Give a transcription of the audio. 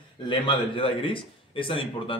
Lema del Jedi Gris es tan importante.